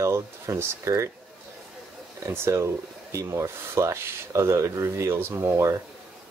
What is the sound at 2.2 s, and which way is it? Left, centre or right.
Speech, right.